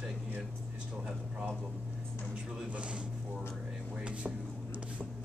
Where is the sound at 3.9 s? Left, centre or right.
Right.